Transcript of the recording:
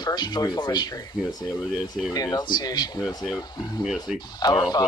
First joyful mystery, the Annunciation. Our Father.